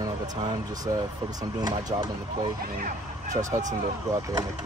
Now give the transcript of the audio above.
All the time, just focus on doing my job on the play and trust Hudson to go out there and make the